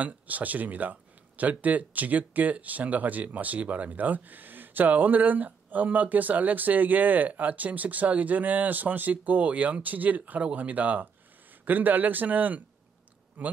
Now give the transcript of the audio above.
사실입니다. 절대 지겹게 생각하지 마시기 바랍니다. 자, 오늘은 엄마께서 알렉스에게 아침 식사하기 전에 손 씻고 양치질 하라고 합니다. 그런데 알렉스는